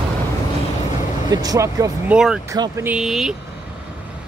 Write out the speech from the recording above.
The truck of more company.